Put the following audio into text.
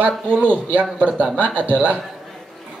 40. Yang pertama adalah.